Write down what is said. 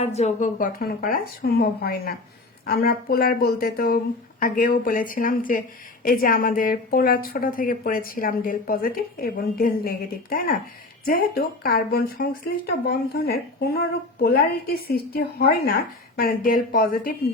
যৌগ গঠন করা সম্ভব হয় না। আমরা পোলার বলতে তো আগেও বলেছিলাম যে এই যে আমাদের পোলার ছোট থেকে পড়েছিলাম ডেল পজিটিভ এবং ডেল নেগেটিভ, তাই না? যেহেতু কার্বন সংশ্লিষ্ট বন্ধনের কোনরূপ পোলারিটি সৃষ্টি হয় না, মানে ডেল পজিটিভ।